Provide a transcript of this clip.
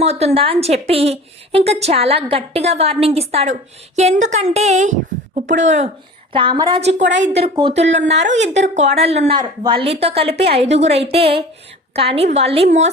అవుతుందా అని చెప్పి ఇంకా చాలా గట్టిగా వార్నింగ్ ఇస్తాడు. ఎందుకంటే ఇప్పుడు రామరాజు కూడా ఇద్దరు కూతుళ్ళున్నారు, ఇద్దరు కోడళ్ళున్నారు, వల్లితో కలిపి ఐదుగురు అయితే. కానీ వల్లి.